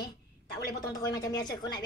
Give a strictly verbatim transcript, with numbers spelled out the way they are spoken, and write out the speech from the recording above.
Tak boleh potong terus macam biasa. Kau nak.